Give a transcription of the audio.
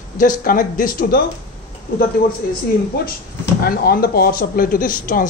Just connect this to the 230 volts AC inputs and on the power supply to this.